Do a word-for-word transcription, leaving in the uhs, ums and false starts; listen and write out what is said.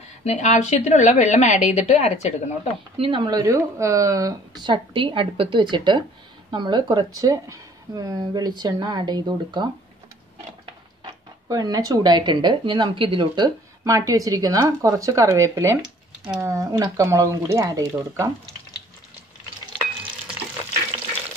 ആവശ്യത്തിനുള്ള വെള്ളം ആഡ് ചെയ്തിട്ട് അരച്ചെടുക്കണം കേട്ടോ. ഇനി നമ്മളൊരു ചട്ടി അടുപ്പത്ത് വെച്ചിട്ട് നമ്മൾ കുറച്ച് വെളിച്ചെണ്ണ ആഡ് ചെയ്ത് കൊടുക്കാം. ഇപ്പോൾ എണ്ണ ചൂടായിട്ടുണ്ട്. ഇനി നമുക്കിതിലോട്ട് മാറ്റി വെച്ചിരിക്കുന്ന കുറച്ച് കറിവേപ്പിലയും ഉണക്കമുളകും കൂടി ആഡ് ചെയ്ത് കൊടുക്കാം.